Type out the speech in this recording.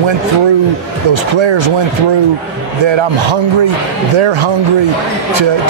Went through, those players went through, that I'm hungry, they're hungry to